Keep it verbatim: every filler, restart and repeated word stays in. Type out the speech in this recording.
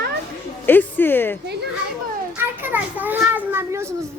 Esi. Arkadaşlar her zaman biliyorsunuz.